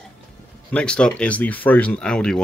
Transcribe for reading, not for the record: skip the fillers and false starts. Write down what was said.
Next up is the frozen Aldi.